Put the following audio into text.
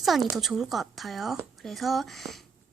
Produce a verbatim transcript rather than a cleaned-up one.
선이 더 좋을 것 같아요. 그래서.